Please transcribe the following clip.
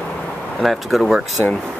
And I have to go to work soon.